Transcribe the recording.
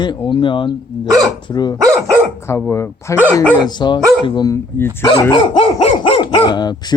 오면 이제 들어갑을 팔기 위해서 지금 이 집을.